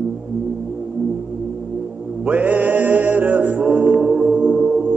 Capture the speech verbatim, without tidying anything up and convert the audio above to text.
Wherefore.